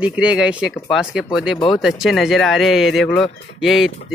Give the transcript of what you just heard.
दिख रहे हैं गाइस ये कपास के पौधे बहुत अच्छे नजर आ रहे हैं। ये देख लो, ये।